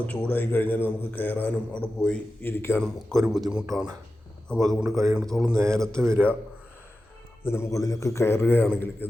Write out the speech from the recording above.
ചൂടായി കഴിഞ്ഞാൽ നമുക്ക് കയറാനും അവിടെ പോയി ഇരിക്കാനും ഒക്കെ ഒരു ബുദ്ധിമുട്ടാണ്. അപ്പോൾ അതുകൊണ്ട് കഴിയുന്നിടത്തോളം നേരത്തെ വരിക. ഇതിന് മുകളിലൊക്കെ കയറുകയാണെങ്കിൽ.